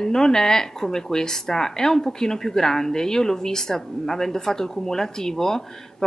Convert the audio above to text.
Non è come questa, è un pochino più grande. Io l'ho vista avendo fatto il cumulativo.